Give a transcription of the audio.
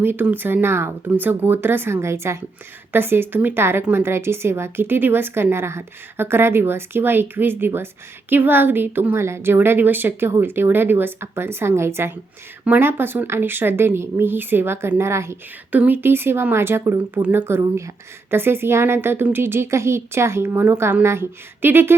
तुम्ही तुमचं नाव, तुमचं गोत्र सांगायचं आहे. तसेच तुम्ही तारक मंत्राची सेवा किती दिवस करणार आहात, 11 दिवस किंवा 21 दिवस किंवा अगदी तुम्हाला जेवढ्या दिवस शक्य होईल तेवढ्या दिवस आपण सांगायचं आहे. मनापासून आणि श्रद्धेने मी ही सेवा करणार आहे, तुम्ही ती सेवा माझ्याकडून पूर्ण करून घ्या. तसेच यानंतर तुमची जी काही इच्छा आहे, मनोकामना आहे, ती देखील.